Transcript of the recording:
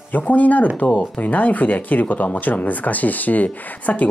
横になると、そういうナイフで切ることはもちろん難しいし、さっき